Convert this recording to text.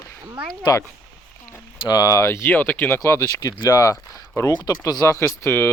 Так. Є отакі накладочки для рук, тобто захист.